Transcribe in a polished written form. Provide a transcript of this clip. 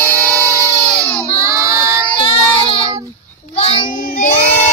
Mataram. Vande.